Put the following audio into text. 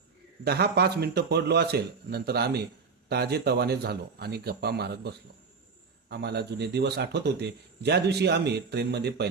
10-5 मिनटं पडलो असेल. नंतर आम्ही ताजे तवाने झालो आणि गप्पा मारत बसलो. आम्हाला जुने दिवस आठवत होते, ज्या दिवशी आम्ही ट्रेनमध्ये.